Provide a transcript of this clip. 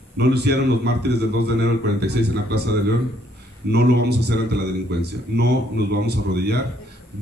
No lo hicieron los mártires del 2 de enero del 46 en la Plaza de León. No lo vamos a hacer ante la delincuencia. No nos vamos a arrodillar.